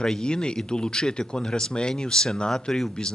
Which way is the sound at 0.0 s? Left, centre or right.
Centre.